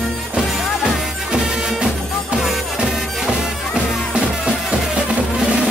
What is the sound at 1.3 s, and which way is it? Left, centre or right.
Music, centre.